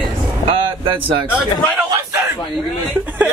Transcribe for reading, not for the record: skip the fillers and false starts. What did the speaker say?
That sucks. It's a Rhino Western! Fine, you can make.